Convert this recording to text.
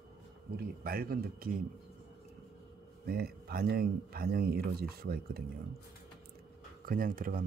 물이 맑은 느낌의 반영이 이루어질 수가 있거든요. 그냥 들어가면.